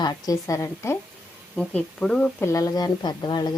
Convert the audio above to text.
Start చేశారంటే ఇంక ఎప్పుడు పిల్లలు కానీ పెద్దవాళ్ళు.